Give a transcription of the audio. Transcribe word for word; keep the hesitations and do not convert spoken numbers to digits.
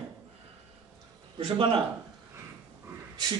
Proszę pana,